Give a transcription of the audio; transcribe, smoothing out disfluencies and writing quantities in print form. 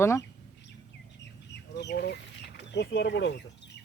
না? আরো বড় কচু, আরো বড় হবে স্যার।